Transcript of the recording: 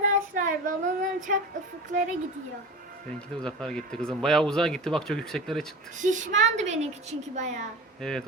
Arkadaşlar, balonum çok ufuklara gidiyor. Seninki de uzaklara gitti kızım. Bayağı uzağa gitti, bak çok yükseklere çıktı. Şişmandı benimki çünkü bayağı. Evet.